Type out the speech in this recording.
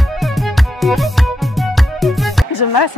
መጀመርያ።